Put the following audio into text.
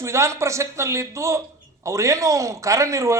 ವಿಧಾನ ಪರಿಷತ್ನಲ್ಲಿದ್ದು ಅವರೇನು ಕಾರ್ಯನಿರ್ವಹಣೆ.